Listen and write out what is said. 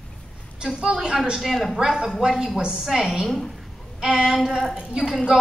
To fully understand the breadth of what he was saying, and you can go